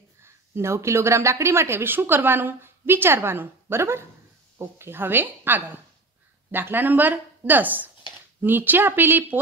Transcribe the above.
9 kilogram લાકડી માટે હવે શું કરવાનું? વિચારવાનું, બરોબર? ઓકે, હવે આગળ દાખલા નંબર 10. નીચે આપેલી.